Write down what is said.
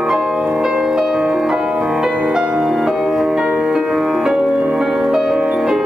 (no speech)